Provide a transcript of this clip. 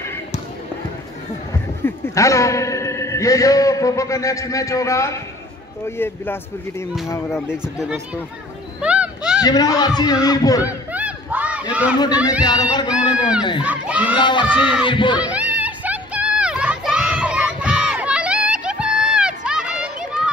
Hello, ये जो खो खो का नेक्स्ट मैच होगा तो ये बिलासपुर की टीम यहाँ पर आप देख सकते हैं दोस्तों। शिमला वर्सेस हमीरपुर, ये दोनों टीमें तैयार होकर ग्राउंड में पहुंच जाएं। शिमला वर्सेस हमीरपुर।